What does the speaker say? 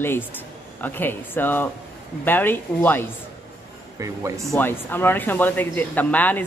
List. Okay, so very wise. Very wise. Wise. আমরা অনেক সময় বলে থাকি যে the man is